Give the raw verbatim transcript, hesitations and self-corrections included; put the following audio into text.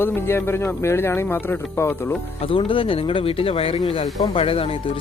Milli ആമ്പിയറിന് മേളിലാണെങ്കിൽ മാത്രമേ trip ആവത്തുള്ളൂ. അതുകൊണ്ട് തന്നെ നിങ്ങളുടെ വീട്ടിലെ വയറിംഗ് ഇത് അല്പം പഴയതാണെങ്കിൽ.